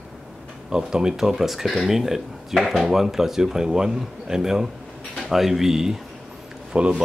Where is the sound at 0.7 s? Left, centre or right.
Centre.